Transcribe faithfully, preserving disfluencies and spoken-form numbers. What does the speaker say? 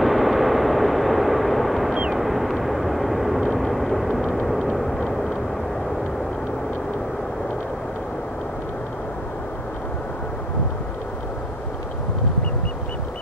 (no speech)